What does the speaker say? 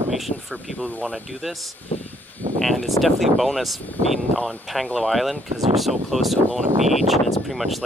Information for people who want to do this, and it's definitely a bonus being on Panglao Island because you're so close to Alona Beach, and it's pretty much